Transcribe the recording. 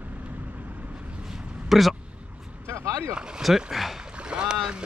Presa. Ce la fai? Sì. Grande.